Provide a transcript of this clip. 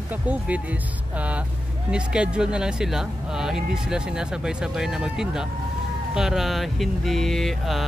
Nagka-COVID is ni-schedule na lang sila, hindi sila sinasabay-sabay na magtinda para hindi